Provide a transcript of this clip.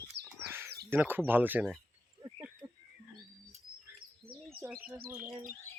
খুব ভালো চেনে। চৈত্র ফুলের।